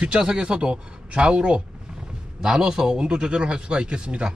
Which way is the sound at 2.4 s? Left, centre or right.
Right.